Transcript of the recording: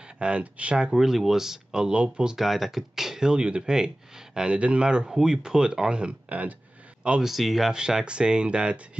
And Shaq really was a low post guy that could kill you in the paint. And it didn't matter who you put on him. And obviously you have Shaq saying that.